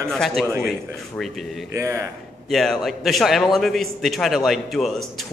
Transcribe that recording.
I'm not spoiling Practically anything. Creepy. Yeah. Yeah, like the Shyamalan movies, they try to like do a